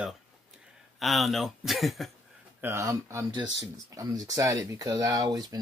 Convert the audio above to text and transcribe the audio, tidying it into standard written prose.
I don't know. I'm excited because I always been